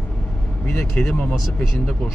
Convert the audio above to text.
Bir de kedi maması peşinde koştum.